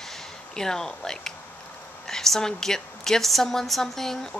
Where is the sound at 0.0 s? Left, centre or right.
Centre.